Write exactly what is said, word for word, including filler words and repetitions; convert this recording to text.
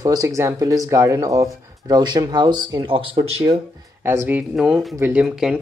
First example is garden of Rousham House in Oxfordshire. As we know, William Kent.